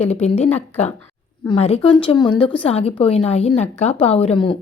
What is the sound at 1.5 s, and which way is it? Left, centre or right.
A woman's voice, left.